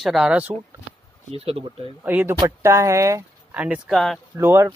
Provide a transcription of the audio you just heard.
Sharara suit, ये इसका दुपट्टा है और ये दुपट्टा है एंड इसका लोअर।